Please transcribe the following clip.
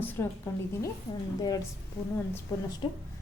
ಮೊಸರು ಹಾಕ್ಕೊಂಡಿದ್ದೀನಿ, 1-2 ಸ್ಪೂನು, 1 ಸ್ಪೂನಷ್ಟು.